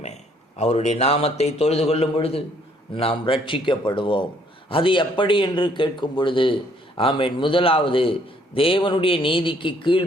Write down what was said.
அவருடைய நாமத்தை தொழுது கொள்ளும் பொழுது நாம் ரட்சிக்கப்படுவோம். அது எப்படி என்று கேட்கும் பொழுது, ஆமென், முதலாவது தேவனுடைய நீதிக்கு கீழ்.